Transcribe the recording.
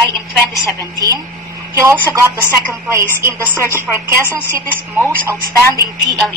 In 2017. He also got the second place in the search for Quezon City's most outstanding TLE.